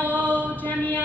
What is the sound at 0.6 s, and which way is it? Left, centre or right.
Speech, left.